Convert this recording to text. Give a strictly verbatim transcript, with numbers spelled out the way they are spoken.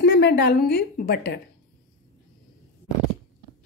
इसमें मैं डालूंगी बटर।